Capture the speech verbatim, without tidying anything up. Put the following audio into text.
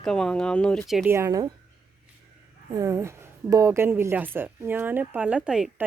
ഒക്കെ വാങ്ങാവുന്ന ഒരു ചെടിയാണ് ബോഗൻ വില്ലാസ്. ഞാൻ പല തൈ.